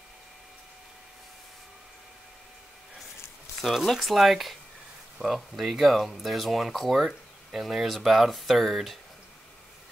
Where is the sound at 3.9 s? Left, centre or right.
Centre.